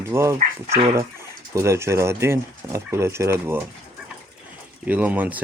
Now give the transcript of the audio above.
Два вчора, позавчора один, а позавчора два. І ломанце.